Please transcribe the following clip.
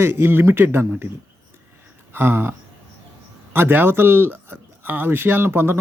ఈ లిమిటెడ్ అన్నమాట ఇది. ఆ దేవతలు ఆ విషయాలను పొందడం.